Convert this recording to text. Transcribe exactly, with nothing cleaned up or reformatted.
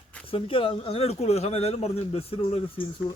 ശ്രമിക്കാൻ അങ്ങനെ എടുക്കുള്ളൂ. കാരണം എല്ലാവരും പറഞ്ഞു ബസ്സിലുള്ള ഒരു സീൻസ്.